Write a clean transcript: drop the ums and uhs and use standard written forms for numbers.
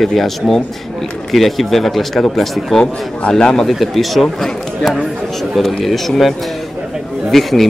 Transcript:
Σχεδιασμό. Κυριαρχεί βέβαια κλασικά το πλαστικό, αλλά άμα δείτε πίσω, το γυρίσουμε, δείχνει.